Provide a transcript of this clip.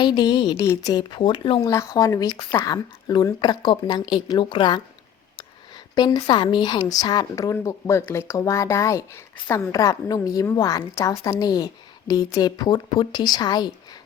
ดี ดีเจพุฒลงละครวิก 3 ลุ้นประกบนางเอกลูกรัก เป็นสามีแห่งชาติรุ่นบุกเบิกเลยก็ว่าได้ สำหรับหนุ่มยิ้มหวานเจ้าเสน่ห์ ดีเจพุฒ พุฒิชัย